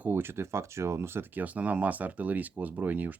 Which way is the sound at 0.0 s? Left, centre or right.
Right.